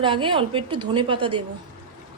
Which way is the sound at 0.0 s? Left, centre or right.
Centre.